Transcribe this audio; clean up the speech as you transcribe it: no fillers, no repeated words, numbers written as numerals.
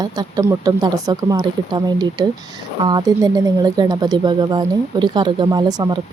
തട്ടും മുട്ടും തടസ്സമൊക്കെ മാറി കിട്ടാൻ വേണ്ടിയിട്ട് ആദ്യം തന്നെ നിങ്ങൾ ഗണപതി ഭഗവാന് ഒരു കറുകമാല സമർപ്പിക്കുക.